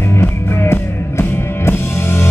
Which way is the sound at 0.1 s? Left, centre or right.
Left.